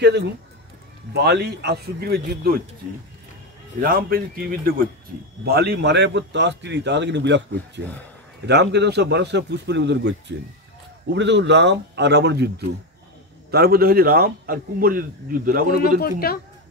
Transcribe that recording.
দেখুন, বালি আর সুগ্রীবের যুদ্ধ হচ্ছে, রাম পেয়ে তীরবিদ্ধ করছে, বালি মারার পর তার স্ত্রী তাদেরকে নিয়ে বিলাস করছেন, রামকে দেখুন সব মানুষরা পুষ্প নিবেদন করছেন। উপরে দেখুন রাম আর রাবণ যুদ্ধ, তারপর দেখা যাচ্ছে রাম আর কুম্ভ যুদ্ধ, রাবণের।